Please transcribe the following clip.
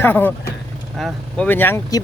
เอา บ่เป็นหยัง คลิป